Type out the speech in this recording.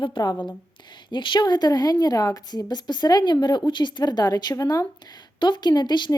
Правило. Якщо в гетерогенній реакції безпосередньо бере участь тверда речовина, то в кінетичній